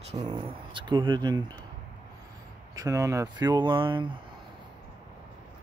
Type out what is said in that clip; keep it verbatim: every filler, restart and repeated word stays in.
So let's go ahead and turn on our fuel line.